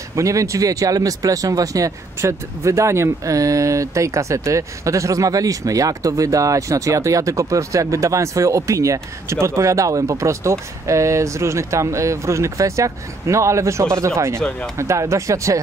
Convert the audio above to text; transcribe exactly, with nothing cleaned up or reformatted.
Bo nie wiem, czy wiecie, ale my z Pleszem właśnie przed wydaniem e, tej kasety, no też rozmawialiśmy, jak to wydać, znaczy ja, to, ja tylko po prostu jakby dawałem swoją opinię, czy podpowiadałem po prostu e, z różnych tam, e, w różnych kwestiach, no ale wyszło bardzo fajnie. Tak, doświadczenia.